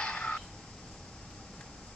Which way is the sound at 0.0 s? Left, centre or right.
Centre.